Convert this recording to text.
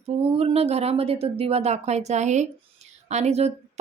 पूर्ण घरामध्ये तो दिवा दाखवायचा आहे आणि जो.